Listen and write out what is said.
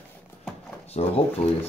So hopefully